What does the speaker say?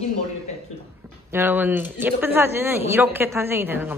긴 머리를 빼, 둘 다. 여러분, 예쁜 사진은 이렇게 탄생이 되는 겁니다.